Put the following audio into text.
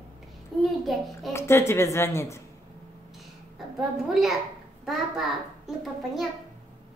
Люди. Кто тебе звонит? Бабуля, папа, ну папа нет.